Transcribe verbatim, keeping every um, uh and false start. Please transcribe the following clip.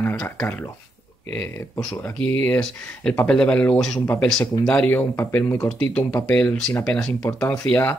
Karloff. Eh, pues aquí es el papel de Bela Lugosi es un papel secundario, un papel muy cortito, un papel sin apenas importancia.